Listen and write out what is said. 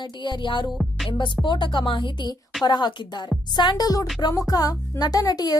ನಟಿಯರು ಯಾರು ಎಂಬ ಸ್ಫೋಟಕ ಮಾಹಿತಿ ಹೊರಹಾಕಿದ್ದಾರೆ. ಸ್ಯಾಂಡಲ್ವುಡ್ ಪ್ರಮುಖ ನಟ ನಟಿಯರು.